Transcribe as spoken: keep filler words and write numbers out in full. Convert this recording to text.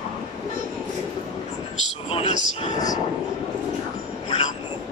Nous nous sauvons la science pour l'amour.